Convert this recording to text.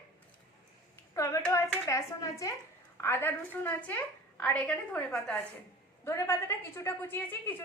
Tomato আছে, বেসন আছে, আদা রসুন আছে, আর এখানে ধনে পাতা আছে। ধনে পাতাটা কিছুটা কুচিয়েছি, কিছু।